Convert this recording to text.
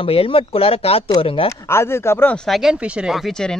நம்ம ஹெல்மெட்குள்ளார காற்று வருங்க. அதுக்கப்புறம் செகண்ட் ஃபீச்சர்.